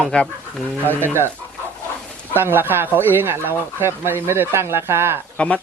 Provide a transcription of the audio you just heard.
ครับ เขาก็จะตั้งราคาเขาเองอ่ะ เราแทบไม่ได้ตั้งราคา เขามา